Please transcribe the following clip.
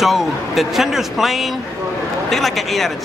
So the tenders plain, they like an 8 out of